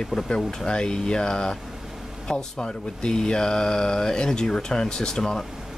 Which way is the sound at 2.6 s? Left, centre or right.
Left.